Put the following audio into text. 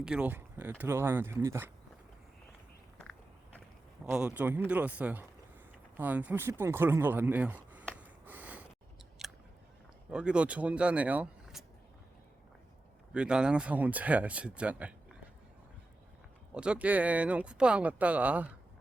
여기로 들어가면 됩니다. 좀 힘들었어요. 한 30분 걸은 것 같네요. 여기도 저 혼자네요. 왜 난 항상 혼자야, 젠장을. 어저께는 쿠팡 갔다가.